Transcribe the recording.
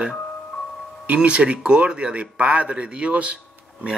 Y misericordia de Padre Dios me